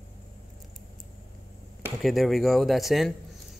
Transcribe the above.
Okay, there we go, that's in.